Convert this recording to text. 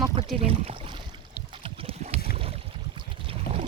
ಕೂತಿದ್ದೀನಿ.